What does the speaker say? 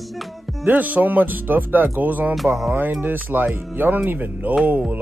There's so much stuff that goes on behind this, like, y'all don't even know.